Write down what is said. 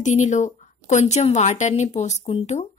దీనిలో కొంచెం వాటర్ని పోసుకుంటూ.